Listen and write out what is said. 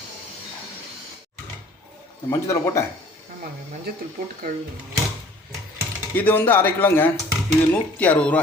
மஞ்சள் போட்டேன். ஆமாங்க, மஞ்சத்தூள் போட்டு கழுவணும். இது வந்து அரை கிலோங்க. இது 160 ரூபா.